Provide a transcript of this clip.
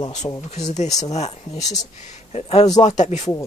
loss, or because of this or that. And it's just, I was like that before.